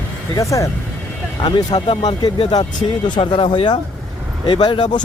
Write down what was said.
ঠিক আছে, আমি সাদ্দাম মার্কেট দিয়ে যাচ্ছি তুষারধারা হইয়া। এই বাড়িটা অবশ্য।